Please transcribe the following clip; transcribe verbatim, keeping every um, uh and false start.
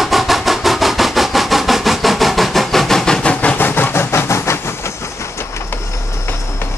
(no speech)